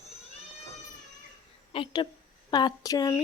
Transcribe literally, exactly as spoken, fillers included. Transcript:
একটা পাত্রে আমি।